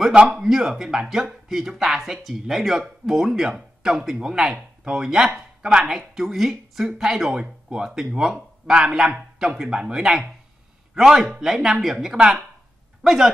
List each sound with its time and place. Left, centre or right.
0.0 s speech: centre
0.4 s a man's voice: centre